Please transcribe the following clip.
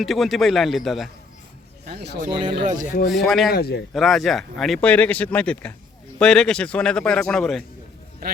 कोणती कोणती बैल आणलीत दादा? सोन्या, राजा. आणि पैरे कसे आहेत माहिती आहेत का? पैरे कसे आहेत? सोन्याचा पैरा कोणाबरोबर आहे?